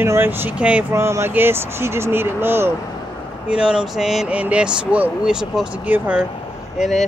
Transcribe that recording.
Generation she came from, I guess she just needed love. You know what I'm saying? And that's what we're supposed to give her. And